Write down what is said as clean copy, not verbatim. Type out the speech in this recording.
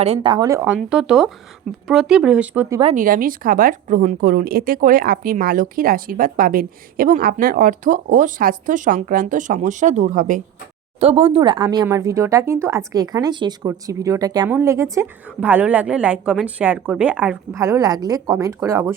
পারেন তাহলে অন্তত প্রতি বৃহস্পতিবার নিরামিষ খাবার গ্রহণ করুন। এতে করে আপনি মা লক্ষ্মীর আশীর্বাদ পাবেন এবং আপনার অর্থ ও স্বাস্থ্য সংক্রান্ত সমস্যা দূর হবে। তো বন্ধুরা, আমি আমার ভিডিওটা কিন্তু আজকে এখানে শেষ করছি। ভিডিওটা কেমন লেগেছে? ভালো লাগলে like, comment, share করবে, আর ভালো লাগলে কমেন্ট করে অবশ্যই।